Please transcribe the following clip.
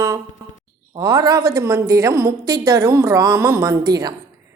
ஆறாவது மந்திரம் முக்தி தரும் ராம மந்திரம்.